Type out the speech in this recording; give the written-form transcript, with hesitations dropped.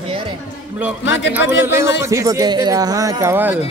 Más que bien, Sí, porque, ajá, cabal.